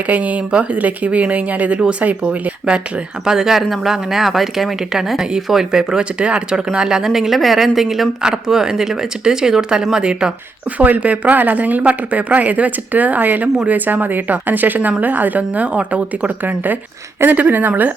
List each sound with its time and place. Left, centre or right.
0.1 s speech: right
3.2 s speech: centre
10.8 s speech: right